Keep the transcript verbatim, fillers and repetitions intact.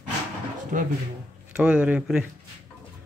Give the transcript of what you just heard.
سټاپ یې کړو. تو درې پرې.